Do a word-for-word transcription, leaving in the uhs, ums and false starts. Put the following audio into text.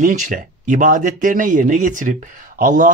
Bilinçle ibadetlerine yerine getirip Allah'a